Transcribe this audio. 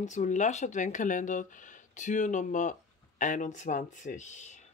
Zu Lush Adventkalender, Tür Nummer 21.